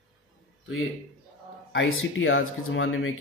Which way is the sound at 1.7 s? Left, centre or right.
Left.